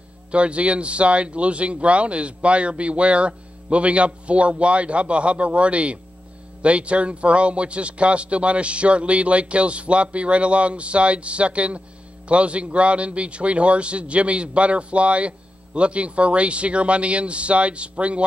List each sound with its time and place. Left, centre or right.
0.3 s a man's voice: right